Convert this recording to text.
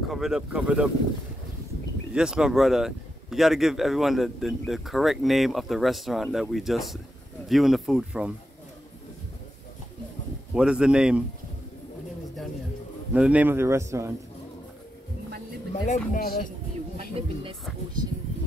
Covered up, covered up. Yes, my brother. You got to give everyone the correct name of the restaurant that we just viewing the food from. What is the name? My name is Daniel. No, the name of the restaurant. Malibness Ocean View. Malibness Ocean View.